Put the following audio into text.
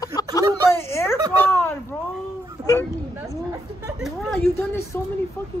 Dude, my AirPod, bro. Nah, you've done this so many fucking.